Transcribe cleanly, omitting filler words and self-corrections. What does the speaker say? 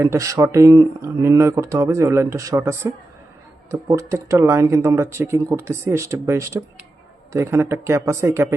লাইনটা শর্টিং নির্ণয় করতে হবে যে ওই লাইনটা শর্ট আছে। তো প্রত্যেকটা লাইন কিন্তু আমরা চেকিং করতেছি step by step. তো এখানে একটা ক্যাপ আছে, এই ক্যাপে।